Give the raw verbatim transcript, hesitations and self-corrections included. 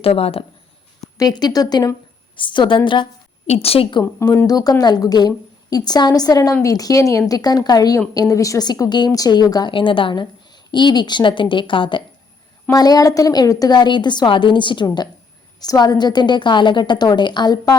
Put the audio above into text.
വ്യക്തിത്വവാദം. വ്യക്തിത്വത്തിനും സ്വതന്ത്ര ഇച്ഛയ്ക്കും മുൻതൂക്കം നൽകുകയും ഇച്ഛാനുസരണം വിധിയെ നിയന്ത്രിക്കാൻ കഴിയും എന്ന് വിശ്വസിക്കുകയും ചെയ്യുക എന്നതാണ് ഈ വീക്ഷണത്തിന്റെ കാതൽ. മലയാളത്തിലും എഴുത്തുകാരെ ഇത് സ്വാധീനിച്ചിട്ടുണ്ട്. സ്വാതന്ത്ര്യത്തിന്റെ കാലഘട്ടത്തോടെ അല്പ.